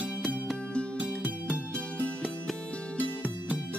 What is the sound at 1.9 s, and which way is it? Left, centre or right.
Music, left.